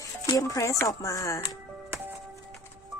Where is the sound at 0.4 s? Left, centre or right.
Left.